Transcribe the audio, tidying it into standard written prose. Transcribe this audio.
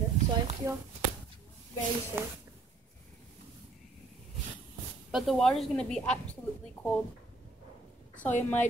So I feel very safe. But the water's gonna be absolutely cold, so it might.